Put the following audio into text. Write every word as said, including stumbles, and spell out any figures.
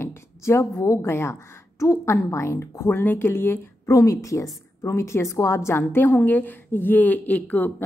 जब वो गया, टू अनबाइंड खोलने के लिए, प्रोमीथियस, प्रोमीथियस को आप जानते होंगे, ये एक।